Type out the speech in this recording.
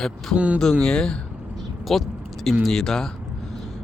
배풍등의 꽃입니다.